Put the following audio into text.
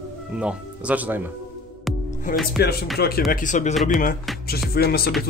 No, zaczynajmy. Więc pierwszym krokiem, jaki sobie zrobimy, przeszlifujemy sobie.